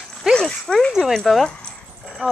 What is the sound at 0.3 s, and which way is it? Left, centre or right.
Dog, centre.